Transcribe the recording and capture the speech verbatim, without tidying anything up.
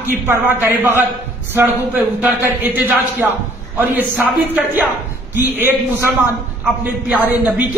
की परवाह करे बगैर सड़कों पर उतरकर एहतजाज किया और ये साबित कर दिया कि एक मुसलमान अपने प्यारे नबी के।